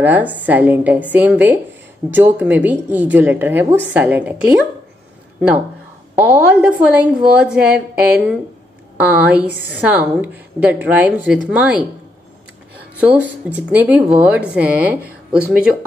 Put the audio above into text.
Silent है। Same way joke में भी ई जो लेटर है वो साइलेंट है। Clear? Now all the following words have N I sound that rhymes with my. So जितने भी वर्ड्स हैं उसमें जो